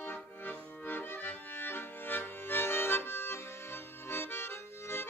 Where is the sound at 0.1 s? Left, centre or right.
Left.